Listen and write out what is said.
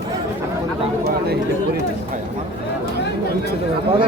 বুঝছে তো ভাই, বাজার।